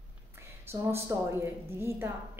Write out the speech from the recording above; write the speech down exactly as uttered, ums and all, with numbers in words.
Sono storie di vita.